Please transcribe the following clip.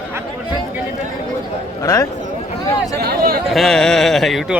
ಅಣ್ಣ, ಯೂಟ್ಯೂಬ್.